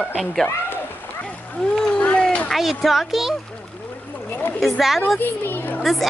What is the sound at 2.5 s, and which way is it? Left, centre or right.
Speech, centre.